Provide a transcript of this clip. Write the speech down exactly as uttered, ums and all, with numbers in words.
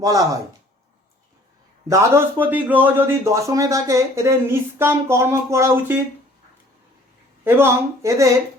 বলা হয়। দ্বাদশপতি গ্রহ যদি দশমে থাকে, এদের নিষ্কাম কর্ম করা উচিত এবং এদের।